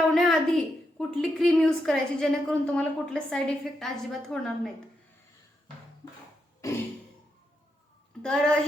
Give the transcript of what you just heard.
लावण्याआधी कुठली cream use करायची जेणेकरून तुम्हाला कुठले साईड इफेक्ट अजिबात होणार नाहीत. तर.